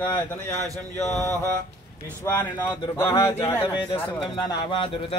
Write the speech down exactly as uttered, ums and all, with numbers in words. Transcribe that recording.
తనయాశం యోః విశ్వానినో దుర్గః జాతవేదస్సంతం నావా దురిత.